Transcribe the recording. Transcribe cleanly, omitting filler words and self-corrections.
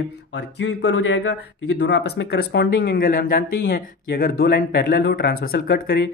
और क्यों इक्वल हो जाएगा? क्योंकि दोनों आपस में करस्पॉन्डिंग एंगल है। हम जानते ही हैं कि अगर दो लाइन पैरेलल हो, ट्रांसवर्सल कट करे।